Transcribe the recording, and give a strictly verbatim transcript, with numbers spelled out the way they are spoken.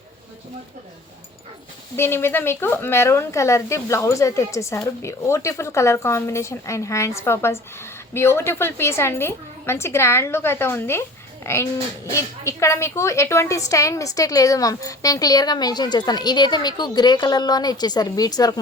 దీని మీద మీకు మెరూన్ కలర్ది బ్లౌజ్ అయితే ఇచ్చేసారు. Beautiful colour combination and hands purpose beautiful piece అండి. మంచి గ్రాండ్ లుక్ అయితే ఉంది. అండ్ ఇక్కడ మీకు ఎటువంటి స్టైన్ మిస్టేక్ లేదు మ్యామ్, నేను క్లియర్గా మెన్షన్ చేస్తాను. ఇదైతే మీకు గ్రే కలర్లోనే ఇచ్చేసారు బీడ్స్ వర్క్.